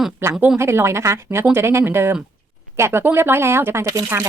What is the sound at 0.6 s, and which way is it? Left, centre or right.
Speech, right.